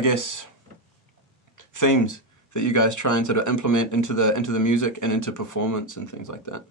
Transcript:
Guess themes that you guys try and sort of implement into the music and into performance and things like that.